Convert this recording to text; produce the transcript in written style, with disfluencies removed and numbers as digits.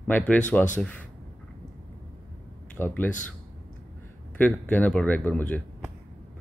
My praise for Asif. God bless. फिर कहना पड़ रहा है एक बार मुझे।